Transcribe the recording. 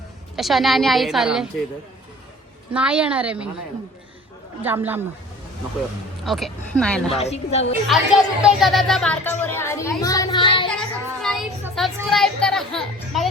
तर शना आणि आई चालले. आमच्या इथं. नाही येणार आहे मी, जाम लांब. नको येऊ. ओके, नाही येणार. आमच्या रुपेश दादाचा बारका वर आहे आणि मन हाय, सबस्क्राईब करा माझ्या.